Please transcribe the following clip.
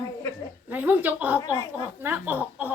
ไหนมึงจงออกออกออกนะออกออก